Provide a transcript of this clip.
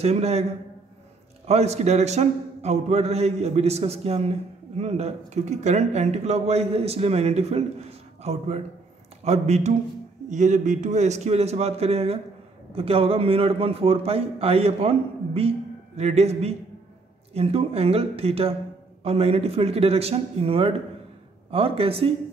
Same रहेगा और इसकी डायरेक्शन आउटवर्ड रहेगी, अभी डिस्कस किया हमने, है ना, क्योंकि current anti clockwise है इसलिए magnetic field outward. और B2, ये जो B2 है इसकी वजह से बात करें अगर तो क्या होगा, mu naught upon 4 pi I upon B, radius B into angle theta, और मैग्नेटिक फील्ड की डायरेक्शन इनवर्ड और कैसी?